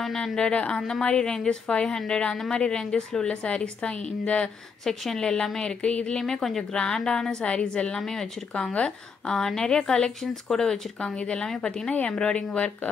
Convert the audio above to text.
700 அந்த மாதிரி ரேஞ்சஸ், 500 அந்த மாதிரி ரேஞ்சஸில் உள்ள சாரீஸ் தான் இந்த செக்ஷனில் எல்லாமே இருக்குது. இதுலேயுமே கொஞ்சம் கிராண்டான சாரீஸ் எல்லாமே வச்சுருக்காங்க. நிறைய கலெக்ஷன்ஸ் கூட வச்சுருக்காங்க. இது எல்லாமே பார்த்தீங்கன்னா எம்ப்ராய்டிங் ஒர்க்.